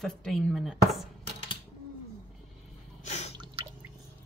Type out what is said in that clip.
15 minutes.